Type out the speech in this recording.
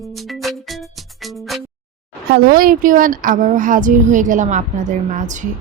Hello everyone, আবারও হাজির হয়ে গেলাম আপনাদের মাঝে।